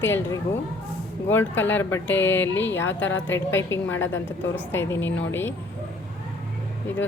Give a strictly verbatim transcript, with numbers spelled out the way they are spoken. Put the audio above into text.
ಎಲ್ರಿಗೂ gold colour ಬಟ್ಟೆಯಲ್ಲಿ ಯಾವ ಥರ ಥ್ರೆಡ್ ಪೈಪಿಂಗ್ ಮಾಡೋದಂತ ತೋರಿಸ್ತಾ ಇದ್ದೀನಿ ನೋಡಿ. ಇದು.